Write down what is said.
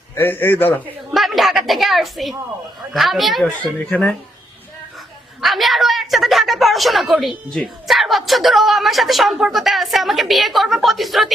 এই দাদা। ভাই, আমি ঢাকা থেকে আসছি। আমি আসছেন এখানে? আমি আরো একসাথে ঢাকায় পড়াশোনা করি। জি। 4 বছর ধরে ও আমার সাথে সম্পর্কতে আছে, আমাকে বিয়ে করবে প্রতিশ্রুতি।